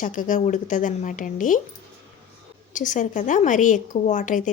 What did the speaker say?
చక్కగా ఉడుకుతుంది అనమాట అండి. చూసారు కదా, మరీ ఎక్కువ వాటర్ అయితే